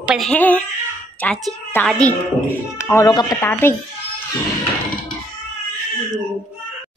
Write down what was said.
ऊपर है चाची, दादी, औरों का पता नहीं।